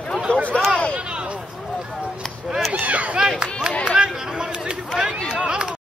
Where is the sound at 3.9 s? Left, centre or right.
Centre.